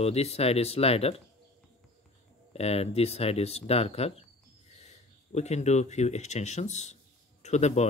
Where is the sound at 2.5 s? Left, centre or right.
Left.